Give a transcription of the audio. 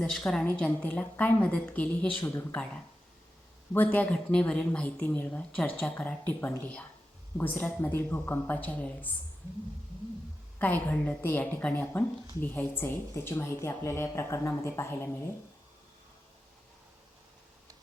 लष्कराने जनतेला काय मदत केली हे शोधून काढा व त्या घटनेवरील माहिती मिळवा, चर्चा करा, टिपण लिहा. गुजरातमधील भूकंपाच्या वेळेस काय घडलं ते या ठिकाणी आपण लिहायचं आहे. त्याची माहिती आपल्याला या प्रकरणामध्ये पाहायला मिळेल.